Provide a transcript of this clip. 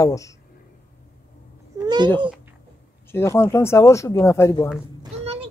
سوار شو. شیدا خانم تو هم سوار شد، دو نفری با هم.